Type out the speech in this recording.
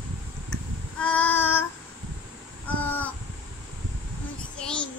مش.